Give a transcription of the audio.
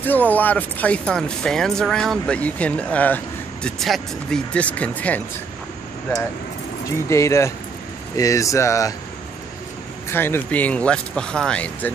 Still a lot of Python fans around, but you can detect the discontent that GData is kind of being left behind.